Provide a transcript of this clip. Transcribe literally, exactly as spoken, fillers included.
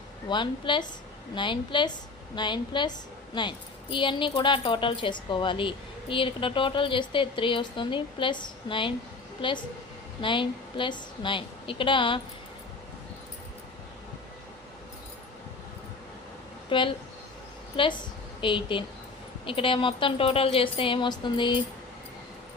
One plus nine plus nine plus nine ఇవన్నీ కూడా total చేసుకోవాలి. ఈ ఇక్కడ టోటల్ చేస్తే త్రీ వస్తుంది. Plus nine plus nine plus nine ఇక్కడ twelve plus eighteen. ఇక్కడ మొత్తం టోటల్ చేస్తే ఏమొస్తుంది?